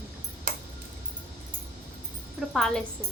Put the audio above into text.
ఇప్పుడు పాలు వేస్తుంది.